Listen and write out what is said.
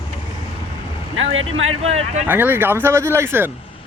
না, এটি মারবো। আঙ্কেল কি গামছা বাজি লাগছেন?